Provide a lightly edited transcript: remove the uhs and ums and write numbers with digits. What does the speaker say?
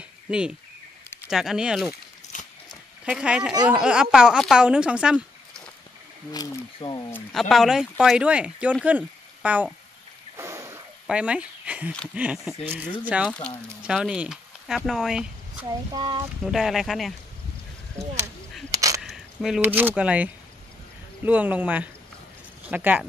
นี่ จากอันนี้อะลูก คล้ายๆ เออ เอาเป่า เอาเป่า หนึ่ง สอง สาม หนึ่ง สอง เอาเป่าเลย ปล่อยด้วย โยนขึ้น เป่า ไปไหม เช้า เช้านี่ ครับหน่อย สวัสดีครับ หนูได้อะไรคะเนี่ย เนี่ย ไม่รู้ลูกอะไร ร่วงลงมา แล้วก็